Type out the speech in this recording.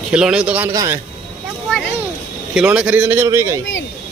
खिलौने की दुकान कहाँ है? खिलौने खरीदने जरूरी कहीं?